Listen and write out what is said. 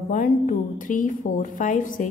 1 2 3 4 5 6.